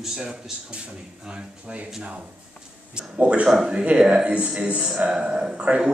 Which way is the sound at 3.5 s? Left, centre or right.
Centre.